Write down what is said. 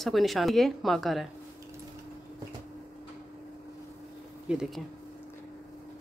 कोई निशान, ये मार्कर है, ये देखें।